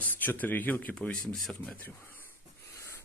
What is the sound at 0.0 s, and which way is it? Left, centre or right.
Speech, left.